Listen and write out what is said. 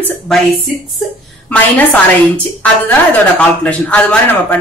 By 6 minus அரை inch. அதுதான் இதோட கால்குலேஷன். அது மாதிரி நம்ம.